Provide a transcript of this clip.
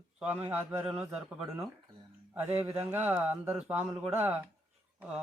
స్వామి ఆధ్వర్యంలో జరపబడును. అదేవిధంగా అందరు స్వాములు కూడా.